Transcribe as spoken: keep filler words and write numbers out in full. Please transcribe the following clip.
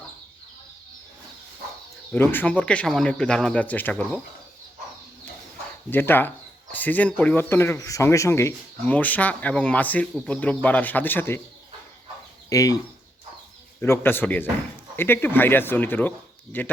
রোগ সম্পর্কে সামান্য একটু ধারণা দেওয়ার চেষ্টা করব, যেটা সিজন পরিবর্তনের সঙ্গে সঙ্গেই মশা এবং মাছির উপদ্রব বাড়ার সাথে সাথে এই রোগটা ছড়িয়ে যায়। এটা একটি ভাইরাসজনিত রোগ, যেটা।